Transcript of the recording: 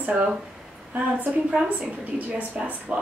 So it's looking promising for DGS basketball.